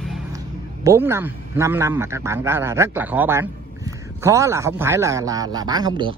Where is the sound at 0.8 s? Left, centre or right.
Centre.